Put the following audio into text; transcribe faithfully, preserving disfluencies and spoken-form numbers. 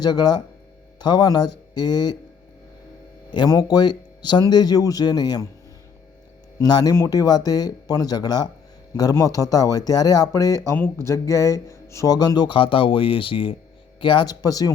ઝઘડા થવાના જ, એ એમાં કોઈ સંદેહ જેવું છે નહીં એમ. નાની મોટી વાતે પણ ઝઘડા ઘરમાં થતા હોય ત્યારે આપણે અમુક જગ્યાએ સોગંદો ખાતા હોઈએ છીએ કે આજ પછી.